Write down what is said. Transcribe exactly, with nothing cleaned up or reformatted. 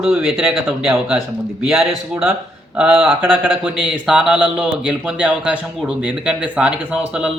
వ్యతిరేకత ఉండే అవకాశం ఉంది. బీఆర్ఎస్ కూడా అక్కడక్కడ కొన్ని స్థానాలలో గెలుపొందే అవకాశం కూడా ఉంది. ఎందుకంటే స్థానిక సంస్థలలో.